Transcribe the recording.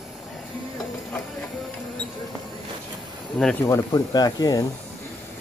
And then if you want to put it back in,